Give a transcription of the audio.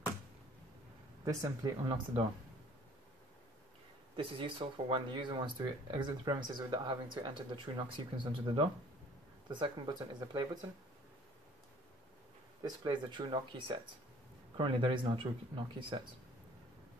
This simply unlocks the door. This is useful for when the user wants to exit the premises without having to enter the TruNoc sequence onto the door. The second button is the play button. This plays the TruNoc key set. Currently there is no TruNoc key set.